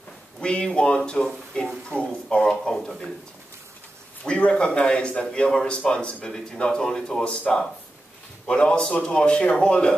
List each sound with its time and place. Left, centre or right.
0.4 s a man's voice: centre
4.2 s a man's voice: centre